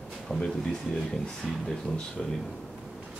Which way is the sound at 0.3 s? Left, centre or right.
Centre.